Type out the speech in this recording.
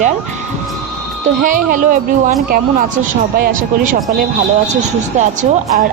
তো হ্যাঁ, hello everyone, কেমন আছো সবাই? আশা করি সকলে ভালো আছো, সুস্থ আছো। আর